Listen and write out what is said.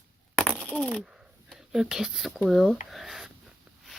오, 이렇게 쓰고요.